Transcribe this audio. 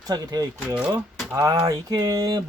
부착이 되어 있고요. 아, 이게.